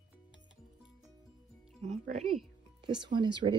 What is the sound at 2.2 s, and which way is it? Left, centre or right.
Speech, centre.